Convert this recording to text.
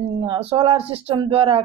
Solar system ద్వారా.